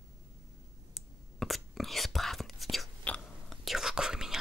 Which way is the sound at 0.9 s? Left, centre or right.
Centre.